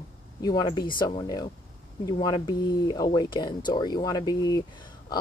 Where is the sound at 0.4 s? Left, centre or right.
Centre.